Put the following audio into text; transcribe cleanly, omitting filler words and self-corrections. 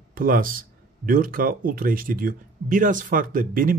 Plus 4K Ultra HD diyor. Biraz farklı. Benim